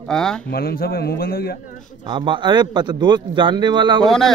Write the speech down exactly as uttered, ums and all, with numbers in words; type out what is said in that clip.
हाँ। मालूम सब है, मुंह बंद हो गया। हाँ, अरे पता दोस्त जानने वाला कौन है?